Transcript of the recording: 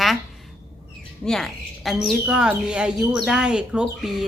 เนี่ยอันนี้ก็มีอายุได้ครบปี